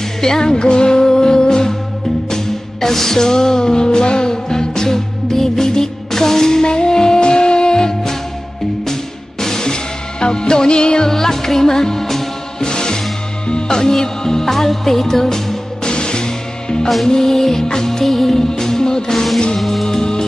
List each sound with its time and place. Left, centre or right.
0.2 s music: left
9.4 s music: centre
10.2 s music: left
11.1 s music: centre
12.5 s music: left
13.5 s speech: left
15.8 s music: left
19.6 s music: centre
19.9 s music: left